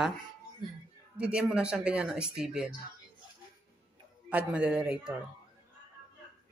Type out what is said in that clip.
Didiin mo lang siyang ganyan ng Steven. Add moderator.